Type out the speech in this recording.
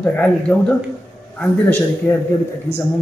عالي الجودة. عندنا شركات جابت أجهزة.